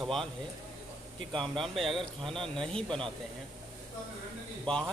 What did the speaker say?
सवाल है कि कामरान भाई अगर खाना नहीं बनाते हैं, बाहर।